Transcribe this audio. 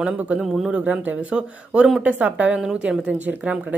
உடம்புக்கு வந்து 300 கிராம் தேவை. ஸோ ஒரு முட்டை சாப்பிட்டாவே வந்து 185 கிராம்.